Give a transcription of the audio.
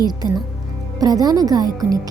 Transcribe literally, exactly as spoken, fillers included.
కీర్తన. ప్రధాన గాయకునికి.